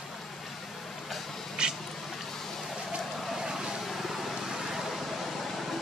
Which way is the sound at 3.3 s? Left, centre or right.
Centre.